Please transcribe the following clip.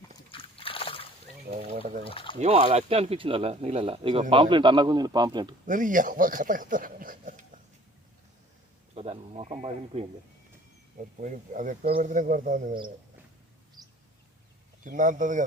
ఏమో అది అట్టే అనిపించింది అలా నీళ్ళల్లో. ఇక పాంప్లెంట్ అన్నకు నేను పాంప్లెంట్. మరి యవ్వ కథ కథ. దాని ముఖం పగిలిపోయింది. మరి పోయి అది ఎక్కువ పెడితేనే కొడుతుంది. కింద అంతది కదా.